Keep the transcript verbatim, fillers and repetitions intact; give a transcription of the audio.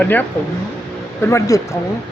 วันนี้ผมเป็นวันหยุดของ